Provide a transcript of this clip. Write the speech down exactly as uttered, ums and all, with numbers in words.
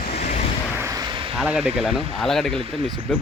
ఆలగడ్డకి వెళ్ళాను. ఆలగడ్డకి వెళ్తే మీ సుబ్బే.